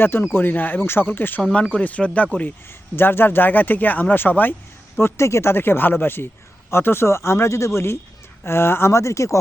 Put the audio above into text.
নির্যাতন করি না এবং সকলকে সম্মান করি, শ্রদ্ধা করি। যার যার জায়গা থেকে আমরা সবাই প্রত্যেকে তাদেরকে ভালোবাসি। অথচ আমরা যদি বলি আমাদেরকে।